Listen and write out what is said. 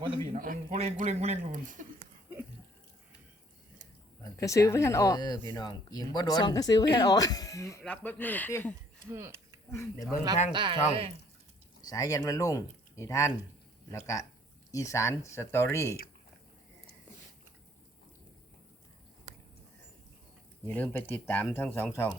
ว่าแต่พี่เนาะกูเล่นกูเล่นกูเล่นกู กระซื้อไปทันออก เออพี่น้องอีกบ่โดน ซองกระซื้อไปทันออก รับเบิดมือติ เดี๋ยวเบิ่งทางช่อง สายยันวันลุ่งนิท่าน แล้วก็อีสานสตอรี่ อย่าลืมไปติดตามทั้งสองช่อง